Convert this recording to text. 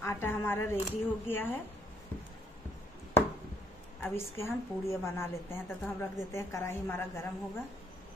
आटा हमारा रेडी हो गया है। अब इसके हम पूड़ियाँ बना लेते हैं। तब तो हम रख देते हैं, कढ़ाई हमारा गर्म होगा।